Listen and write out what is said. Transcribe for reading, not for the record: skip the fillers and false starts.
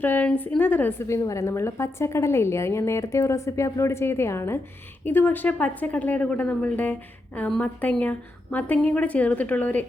Friends, ഇന്നത്തെ recipe എന്ന് പറയുന്നത് നമ്മളുടെ പച്ചക്കടലയില്ലേ, അത് ഞാൻ നേരത്തെ ഒരു റെസിപ്പി അപ്ലോഡ് ചെയ്തതാണ്. ഇത് പക്ഷേ പച്ചക്കടലയുടെ കൂടെ നമ്മളുടെ മത്തങ്ങയും കൂടെ ചേർത്തിട്ടുള്ള ഒരു